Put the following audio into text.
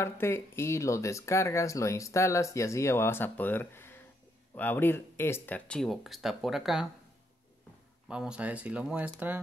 Y lo descargas, lo instalas y así ya vas a poder abrir este archivo que está por acá. Vamos a ver si lo muestra.